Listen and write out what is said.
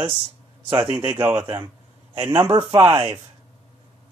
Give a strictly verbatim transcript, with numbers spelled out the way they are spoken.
So I think they go with him. At number five,